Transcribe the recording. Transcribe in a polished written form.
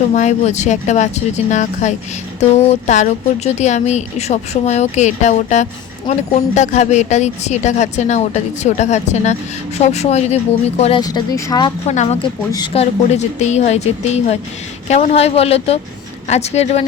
মাই বোঝে একটা বাচ্চা যদি না খায়, তো তার ওপর যদি আমি সব সময় ওকে এটা ওটা, মানে কোনটা খাবে, এটা দিচ্ছি এটা খাচ্ছে না, ওটা দিচ্ছি ওটা খাচ্ছে না, সব সময় যদি বমি করে, আর সেটা যদি সারাক্ষণ আমাকে পরিষ্কার করে যেতেই হয় যেতেই হয়, কেমন হয় বলো তো? আজকের মানে।